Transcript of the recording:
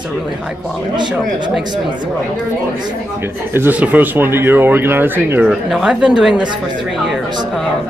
A really high quality show, which makes me thrilled, of course. Okay. Is this the first one that you're organizing, or? No, I've been doing this for 3 years.